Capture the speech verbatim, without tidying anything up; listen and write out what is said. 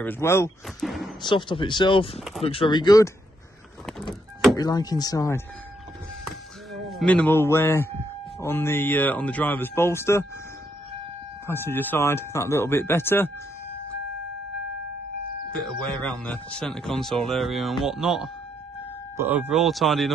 As well. Soft top itself looks very good. What we like inside. Minimal wear on the uh, on the driver's bolster. Passenger side, that little bit better. Bit of wear around the centre console area and whatnot. But overall tidy enough.